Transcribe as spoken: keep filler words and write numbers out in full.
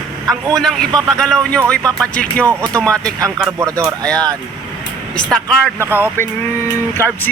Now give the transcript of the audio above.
Ang unang ipapagalaw nyo o ipapacheck nyo, automatic ang karburador. Ayan. Stock carb, naka-open carb.